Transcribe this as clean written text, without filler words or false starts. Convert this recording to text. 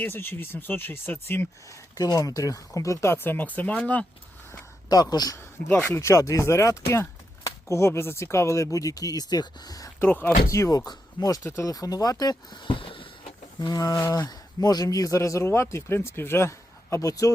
867 кілометрів. Комплектація максимальна. Також два ключа, дві зарядки. Кого би зацікавили будь-які із цих трьох автівок, можете телефонувати. Можемо їх зарезервувати і, в принципі, вже або цього.